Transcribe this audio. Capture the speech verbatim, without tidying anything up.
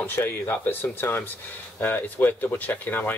Show you that, but sometimes uh, it's worth double checking how I